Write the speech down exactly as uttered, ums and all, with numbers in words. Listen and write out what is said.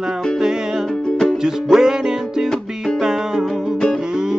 Out there, just waiting to be found.